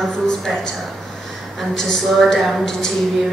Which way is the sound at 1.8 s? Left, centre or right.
Centre.